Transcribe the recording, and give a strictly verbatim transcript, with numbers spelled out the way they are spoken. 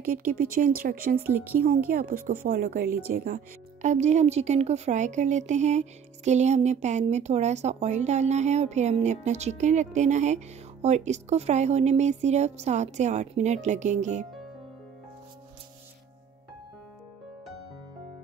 Packet के पीछे instructions लिखी होंगी, आप उसको फॉलो कर लीजिएगा। अब जी हम चिकन को फ्राई कर लेते हैं। इसके लिए हमने पैन में थोड़ा सा ऑयल डालना है और फिर हमने अपना चिकन रख देना है और इसको फ्राई होने में सिर्फ सात से आठ मिनट लगेंगे।